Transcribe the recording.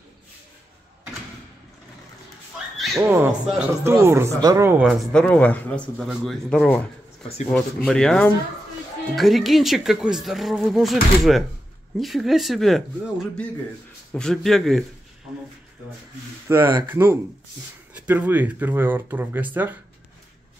О, Саша, Артур, здорово, здорово. Здравствуй, дорогой. Здорово. Спасибо. Вот, Мариам. Гарегинчик какой здоровый мужик уже. Нифига себе. Да, уже бегает. Уже бегает. А ну, давай. Так, ну, впервые у Артура в гостях.